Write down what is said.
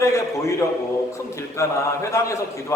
보이려고 큰 길가나 회당에서 기도.